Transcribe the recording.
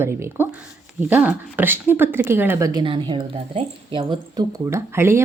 ಬರೀಬೇಕು. ಈಗ ಪ್ರಶ್ನೆ ಪತ್ರಿಕೆಗಳ ಬಗ್ಗೆ ನಾನು ಹೇಳೋದಾದರೆ, ಯಾವತ್ತೂ ಕೂಡ ಹಳೆಯ.